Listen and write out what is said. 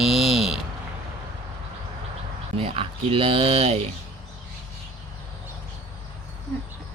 เนี่ยอ่ะกินเลย